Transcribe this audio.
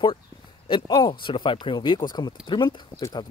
And all certified pre-owned vehicles come with a 3-month, 6,000.